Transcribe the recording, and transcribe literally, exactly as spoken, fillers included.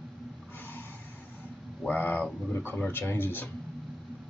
Wow, look at the color changes.